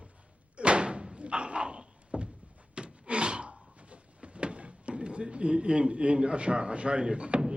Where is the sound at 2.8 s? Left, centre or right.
Right.